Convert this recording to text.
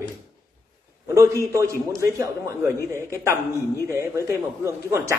Đôi khi tôi chỉ muốn giới thiệu cho mọi người như thế, cái tầm nhìn như thế với cây mộc hương, chứ còn chả.